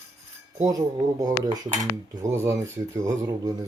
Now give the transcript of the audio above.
Кожух, грубо говоря, щоб в глаза не світило, зроблений.